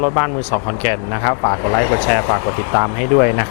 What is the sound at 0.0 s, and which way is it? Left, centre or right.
Speech, left.